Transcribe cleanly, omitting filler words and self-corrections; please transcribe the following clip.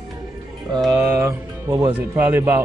What was it? Probably about